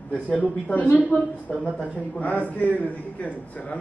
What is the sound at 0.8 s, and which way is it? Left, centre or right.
A woman's voice, left.